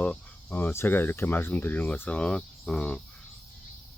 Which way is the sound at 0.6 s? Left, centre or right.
Left.